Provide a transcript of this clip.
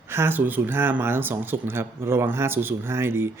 5005 มาทั้งสองศุกร์นะครับ ระวัง 5005 ให้ดี